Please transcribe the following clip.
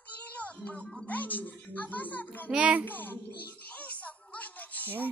Перелет был удачный, а посадка Мә. мягкая. Перед рейсом нужно.